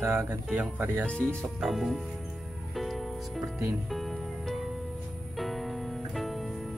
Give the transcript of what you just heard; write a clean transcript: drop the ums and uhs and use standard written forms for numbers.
Kita ganti yang variasi sok tabung seperti ini.